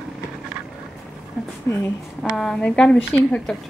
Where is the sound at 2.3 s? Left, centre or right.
Centre.